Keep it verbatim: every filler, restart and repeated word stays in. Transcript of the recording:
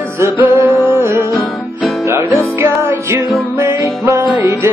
Elizabeth, like the sky you make my day.